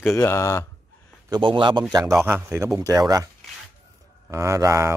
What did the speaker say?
Cứ bốn lá bấm chằng đọt ha thì nó bung chèo ra. Ra.